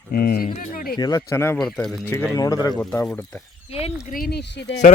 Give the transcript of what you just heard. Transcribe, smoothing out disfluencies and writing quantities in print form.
ಚಿಗುರು ನೋಡಿ. ಎಲ್ಲ ಚೆನ್ನಾಗಿ ಬರ್ತಾ ಇದೆ. ಚಿಗುರು ನೋಡಿದ್ರೆ ಗೊತ್ತಾಗ್ಬಿಡುತ್ತೆ. ಏನ್ ಗ್ರೀನಿಶ್ ಇದೆ. ಸರ್.